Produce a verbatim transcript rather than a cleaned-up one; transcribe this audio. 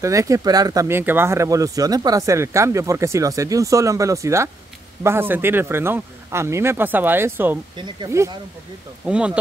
Tenés que esperar también que baje revoluciones para hacer el cambio, porque si lo haces de un solo en velocidad, vas a sentir el frenón. A mí me pasaba eso. Tiene que frenar un poquito. Un montón.